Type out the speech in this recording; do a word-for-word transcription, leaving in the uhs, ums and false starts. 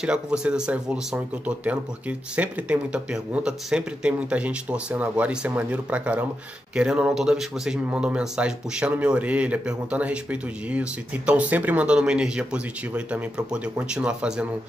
Com vocês essa evolução que eu tô tendo, porque sempre tem muita pergunta, sempre tem muita gente torcendo agora, isso é maneiro pra caramba. Querendo ou não, toda vez que vocês me mandam mensagem puxando minha orelha, perguntando a respeito disso, e estão sempre mandando uma energia positiva aí também pra eu poder continuar fazendo.